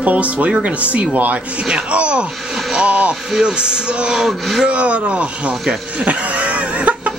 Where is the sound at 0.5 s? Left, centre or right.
Right.